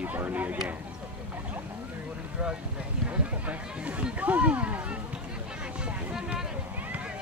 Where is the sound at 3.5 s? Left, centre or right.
Right.